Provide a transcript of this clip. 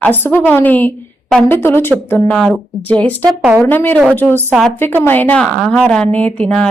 అశుభమని పండితులు చెప్తున్నారు. జ్యేష్ఠ పౌర్ణమి రోజు సాత్వికమైన ఆహారాన్ని తినాలి.